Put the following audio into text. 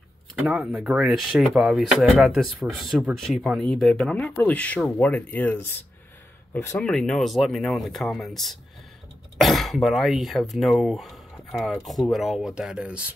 Not in the greatest shape, obviously. I got this for super cheap on eBay, but I'm not really sure what it is. If somebody knows, let me know in the comments. But I have no clue at all what that is.